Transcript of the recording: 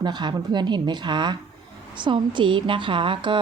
นะคะเพื่อนๆเห็นไหมคะ ส้มจี๊ดนะคะก็